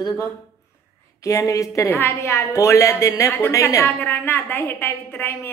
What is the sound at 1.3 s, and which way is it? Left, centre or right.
Speech, left.